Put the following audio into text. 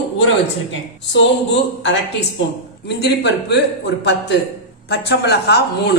ஊற வச்சிருக்கேன். சோம்பு அரை டீஸ்பூன், முந்திரி பருப்பு ஒரு 10, பச்சை மிளகாய் 3.